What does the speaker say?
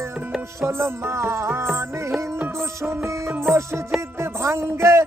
মুসলমান, হিন্দু শুনি মসজিদ ভাঙ্গে।